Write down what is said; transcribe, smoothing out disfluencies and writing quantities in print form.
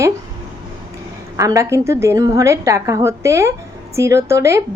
আমরা কিন্তু দেনমোহরের টাকা হতে চিরতরে।